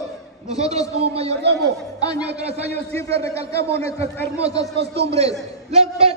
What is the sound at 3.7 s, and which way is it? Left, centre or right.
Speech, right.